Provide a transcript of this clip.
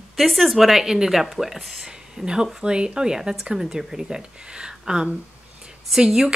This is what I ended up with. And hopefully, oh yeah, that's coming through pretty good. So you